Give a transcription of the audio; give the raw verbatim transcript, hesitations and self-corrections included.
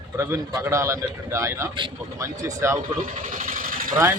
ప్రవీణ్ పగడాలనేటువంటి ఆయన ఒక మంచి సేవకుడు. ప్రైమ్.